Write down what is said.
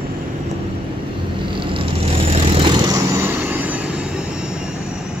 (no speech)